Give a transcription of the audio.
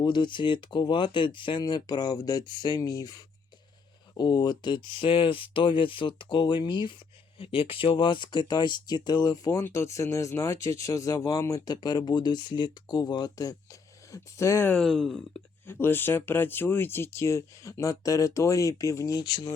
Будуть слідкувати, це неправда, це міф. От, це 100% міф. Якщо у вас китайський телефон, то це не значить, що за вами тепер будуть слідкувати. Це лише працює тільки на території Північної.